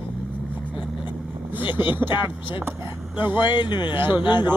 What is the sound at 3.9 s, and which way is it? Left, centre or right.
Speech, right.